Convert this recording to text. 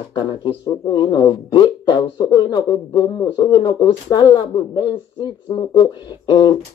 Kanaki soki oye na obeta, soki oye na kobomo, soki oye na kosala boye, bainsulte moko.